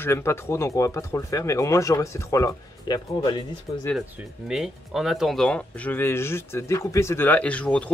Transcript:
Je l'aime pas trop, donc on va pas trop le faire, mais au moins j'aurai ces trois là. Et après on va les disposer là-dessus. Mais en attendant, je vais juste découper ces deux là et je vous retrouve.